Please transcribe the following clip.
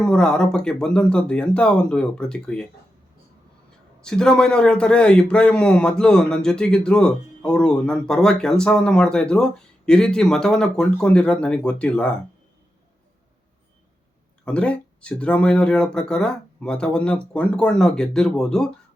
ಅವರ ಆರೋಪಕ್ಕೆ ಬಂದಂಥದ್ದು ಎಂಥ ಒಂದು ಪ್ರತಿಕ್ರಿಯೆ? ಸಿದ್ದರಾಮಯ್ಯನವರು ಹೇಳ್ತಾರೆ, ಇಬ್ರಾಹಿಂ ಮೊದಲು ನನ್ನ ಜೊತೆಗಿದ್ರು, ಅವರು ನನ್ನ ಪರವಾಗಿ ಕೆಲಸವನ್ನು ಮಾಡ್ತಾಯಿದ್ರು, ಈ ರೀತಿ ಮತವನ್ನು ಕೊಂಡ್ಕೊಂಡಿರೋದು ನನಗೆ ಗೊತ್ತಿಲ್ಲ. ಅಂದರೆ ಸಿದ್ದರಾಮಯ್ಯನವರು ಹೇಳೋ ಪ್ರಕಾರ ಮತವನ್ನು ಕೊಂಡ್ಕೊಂಡು ನಾವು ಗೆದ್ದಿರ್ಬೋದು.